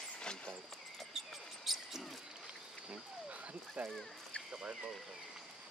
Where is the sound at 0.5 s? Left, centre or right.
Centre.